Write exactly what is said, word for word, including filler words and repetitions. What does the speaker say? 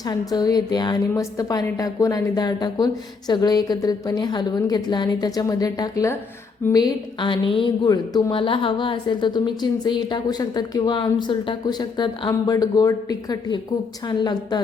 छान चव येते. आणि मस्त पाणी टाकून आणि डाळ टाकून सगळं एकत्रितपणे हलवून घेतलं आणि त्याच्यामध्ये टाकलं मीठ आणि गूळ. तुम्हाला हवं असेल तर तुम्ही चिंचही टाकू शकतात किंवा आमसूल टाकू शकतात. आंबट, गोड, तिखट हे खूप छान लागतात.